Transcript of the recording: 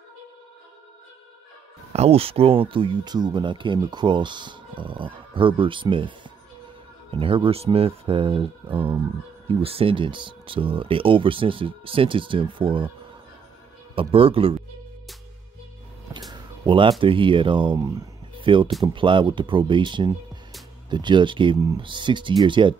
I was scrolling through YouTube and I came across Herbert Smith. And Herbert Smith had, he was sentenced to, they over sentenced him for a burglary. Well, after he had failed to comply with the probation, the judge gave him 60 years. He had